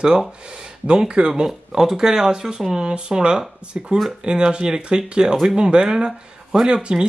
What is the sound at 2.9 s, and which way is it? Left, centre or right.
Speech, right.